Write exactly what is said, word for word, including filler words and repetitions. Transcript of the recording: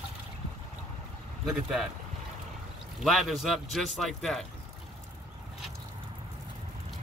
Look at that. Lathers up just like that.